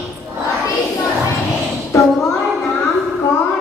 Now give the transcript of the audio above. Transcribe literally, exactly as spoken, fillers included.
ତୁମର ନାମ?